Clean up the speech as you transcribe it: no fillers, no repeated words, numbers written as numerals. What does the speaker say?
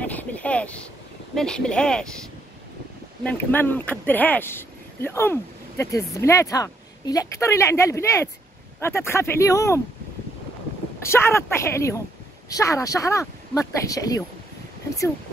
ما نحملهاش، ما نحملهاش، ما نقدرهاش. الام تتهز بناتها، الا أكثر الا عندها البنات راه تتخاف عليهم، شعره تطيح عليهم، شعره شعره ما تطيحش عليهم، فهمتوا؟